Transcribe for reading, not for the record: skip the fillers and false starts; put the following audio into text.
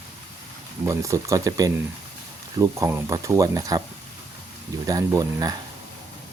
บนสุดก็จะเป็น รูปของหลวงพ่อทวดนะครับ อยู่ด้านบนนะ